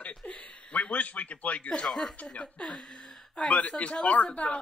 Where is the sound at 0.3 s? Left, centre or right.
Left.